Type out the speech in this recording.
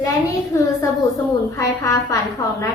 และนี่คือสบู่สมุนไพรพาฝันของนัก